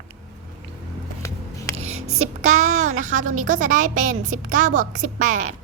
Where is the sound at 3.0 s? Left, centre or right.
Right.